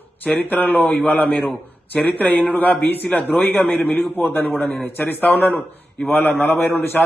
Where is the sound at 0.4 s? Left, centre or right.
Left.